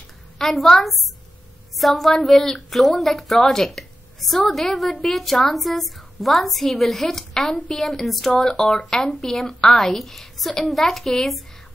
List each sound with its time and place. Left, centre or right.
0.4 s a woman's voice: centre